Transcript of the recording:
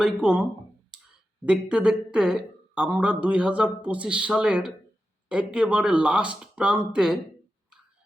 আলাইকুম। দেখতে দেখতে আমরা 2025 সালের একেবারে লাস্ট প্রান্তে।